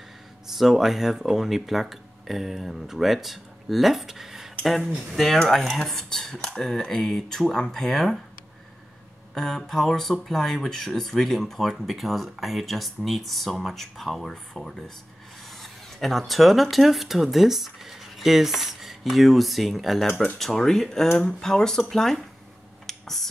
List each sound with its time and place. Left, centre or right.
0.5 s speech: centre
9.3 s speech: centre
22.8 s finger snapping: centre